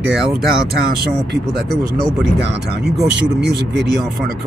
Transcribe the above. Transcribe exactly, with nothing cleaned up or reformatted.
Day. I was downtown showing people that there was nobody downtown. You go shoot a music video in front of